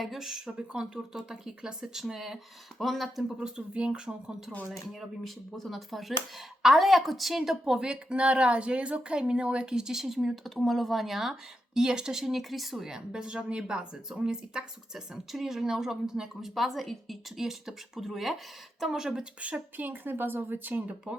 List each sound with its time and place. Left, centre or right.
0.0 s speech: centre
19.4 s speech: right
19.7 s a woman's voice: right